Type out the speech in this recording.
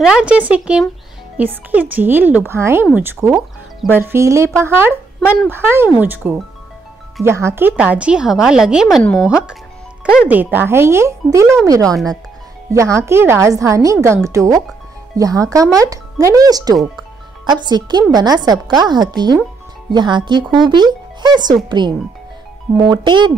राज्य सिक्किम। इसकी झील लुभाए मुझको, बर्फीले पहाड़ मन भाए मुझको। यहाँ की ताजी हवा लगे मनमोहक, कर देता है ये दिलों में रौनक। यहाँ की राजधानी गंगटोक, यहाँ का मठ गणेश टोक। अब सिक्किम बना सबका हकीम, यहाँ की खूबी है सुप्रीम। मोटे।